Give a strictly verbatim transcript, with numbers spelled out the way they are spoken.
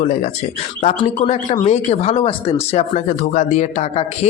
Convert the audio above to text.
চলে গেছে। আপনি কোনো একটা মেয়েকে ভালোবাসতেন, সে আপনাকে ধোকা দিয়ে টাকা খেয়ে।